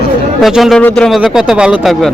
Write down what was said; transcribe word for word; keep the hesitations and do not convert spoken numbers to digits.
প্রচন্ড রৌদ্রের মধ্যে কত ভালো থাকবেন।